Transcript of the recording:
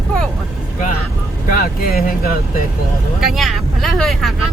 โพด กล้าแก้แห้งก็แตกกอตัว กะหยาบแล้วเฮ้ยหัก